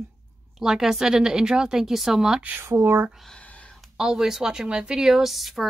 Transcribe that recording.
Like I said in the intro, thank you so much for always watching my videos, for